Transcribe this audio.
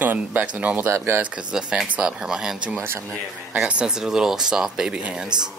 Going back to the normal dab, guys, because the fan slap hurt my hand too much. I got sensitive little soft baby hands.